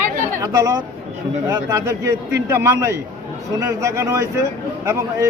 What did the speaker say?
আদালত তাদেরকে তিনটা মামলায় শুনে জাগানো হয়েছে এবং এই।